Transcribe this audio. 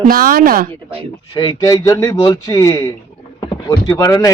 না না, সেইটাই জন্যই বলছি, করতে পারে না।